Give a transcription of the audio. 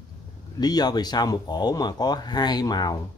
Lý do vì sao một ổ mà có hai màu.